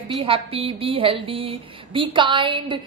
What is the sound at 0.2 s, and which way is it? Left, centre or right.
A woman's voice, centre.